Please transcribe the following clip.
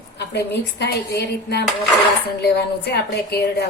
આપણે મિક્સ થાય એ રીતના મોટું વાસણ લેવાનું છે. આપણે કેરડા.